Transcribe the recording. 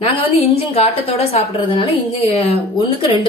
நாங்கள் வந்து இஞ்சும் காட்டத்தோட சாப்பிட்றதுனால இஞ்சி 1க்கு 2.